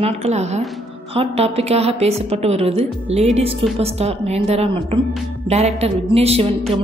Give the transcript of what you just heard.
நாட்களாக ஹாட் டாபிக்காக பேசப்பட்டு வருவது lady super star Nayanthara மற்றும் டைரக்டர் விக்னேஷ் சிவன்.